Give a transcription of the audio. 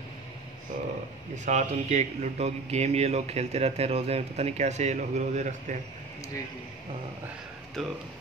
तो ये साथ उनके एक लूडो की गेम ये लोग खेलते रहते हैं रोज़े में, पता नहीं कैसे ये लोग रोज़े रखते हैं। जी जी। तो।